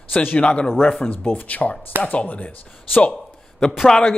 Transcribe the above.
Since you're not going to reference both charts. That's all it is. So the product